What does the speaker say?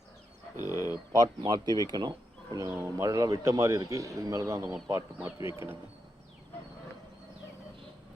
இது பாட் மாற்றி வைக்கணும். கொஞ்சம் மழைலாம் விட்ட மாதிரி இருக்குது. இதுக்கு மேலே தான் அந்த பாட்டு மாற்றி வைக்கணுங்க.